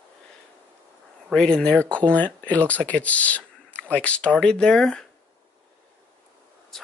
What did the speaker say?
Right in there, coolant. It looks like it's like started there. It's